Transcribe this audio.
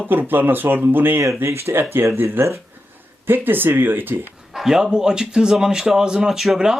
Gruplarına sordum bu ne yer diye, işte et yer dediler. Pek de seviyor eti. Ya bu acıktığı zaman işte ağzını açıyor böyle.